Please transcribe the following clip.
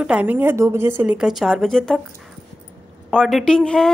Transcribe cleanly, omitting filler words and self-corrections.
Timing है 2 बजे से लेकर 4 बजे तक। ऑडिटिंग है।